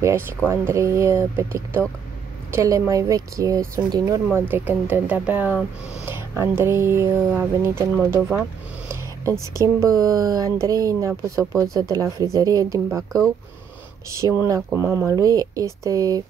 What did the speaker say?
Ea și cu Andrei pe TikTok. Cele mai vechi sunt din urmă, de când de-abia Andrei a venit în Moldova. În schimb, Andrei ne-a pus o poză de la frizerie din Bacău și una cu mama lui. Este